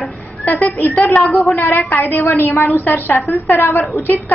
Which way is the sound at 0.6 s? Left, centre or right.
Left.